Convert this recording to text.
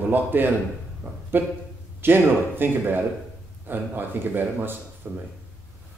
Lockdown, but generally, think about it, and I think about it myself for me.